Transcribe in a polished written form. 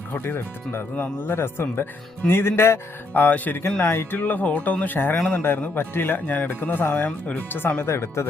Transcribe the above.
Out ചെയ്ത് എടുത്തിട്ടുണ്ട്. അത് നല്ല രസമുണ്ട്. ഇനി ഇതിന്റെ ശരിക്കും നൈറ്റിലുള്ള ഫോട്ടോ ഒന്ന് ഷെയർ ചെയ്യണമെന്നുണ്ടായിരുന്നു, പറ്റിയില്ല. ഞാൻ എടുക്കുന്ന സമയം ഒരു ഉച്ച സമയത്താണ് എടുത്തത്.